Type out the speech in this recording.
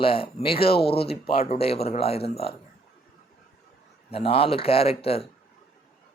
மிக உறுதிப்பாடுடையவர்களாக இருந்தார்கள். இந்த நாலு கேரக்டர்.